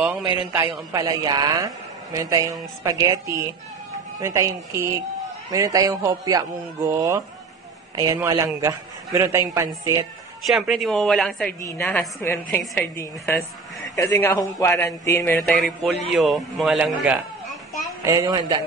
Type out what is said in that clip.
Meron tayong ampalaya, meron tayong spaghetti, meron tayong cake, meron tayong hopya munggo. Ayan mga langga. Meron tayong pansit. Siyempre, hindi mawawala ang sardinas. Meron tayong sardinas. Kasi nga home quarantine, meron tayong repolyo, mga langga. Ayan yung handa.